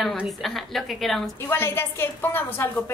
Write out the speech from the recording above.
Ajá, lo que queramos. Igual la idea es que pongamos algo.